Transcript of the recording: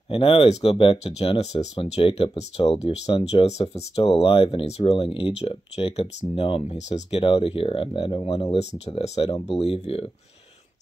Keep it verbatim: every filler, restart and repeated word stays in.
And I always go back to Genesis when Jacob is told, your son Joseph is still alive and he's ruling Egypt. Jacob's numb. He says, get out of here. I don't want to listen to this. I don't believe you.